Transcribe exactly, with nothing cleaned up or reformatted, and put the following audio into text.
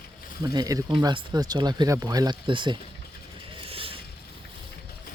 মানে এরকম রাস্তাতে চলাফেরা ভয় লাগতেছে।